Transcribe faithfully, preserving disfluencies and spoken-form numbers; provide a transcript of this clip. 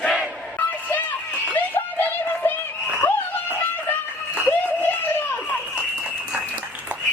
Karşı mücadelemizi bu alanlarda büyütüyoruz.